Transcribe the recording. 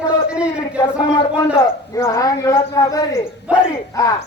ಕೊಡ್ತೀನಿ, ಇದನ್ನ ಕೆಲಸ ಮಾಡ್ಕೊಂಡು. ನೀವು ಹ್ಯಾಂಗ ಹೇಳತ್ನ ಬರ್ರಿ. ಬರ್ರಿ. ಹಾ.